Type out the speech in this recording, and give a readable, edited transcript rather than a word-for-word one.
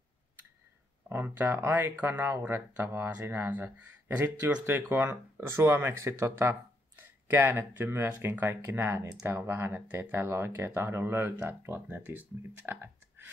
On tää aika naurettavaa sinänsä. Ja sitten just kun on suomeksi käännetty myöskin kaikki nää, niin tää on vähän, ettei täällä oikein tahdo löytää tuolta netistä mitään.